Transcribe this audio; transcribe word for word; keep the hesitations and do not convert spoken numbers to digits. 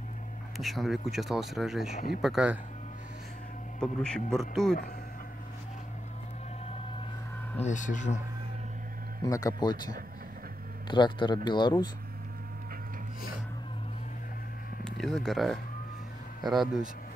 Еще на две кучи осталось разжечь. И пока погрузчик бортует, я сижу на капоте трактора «Беларус» и загораю, радуюсь.